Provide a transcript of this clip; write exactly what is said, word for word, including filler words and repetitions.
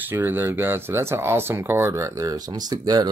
Here though, guys. So that's an awesome card right there. So I'm gonna stick that up.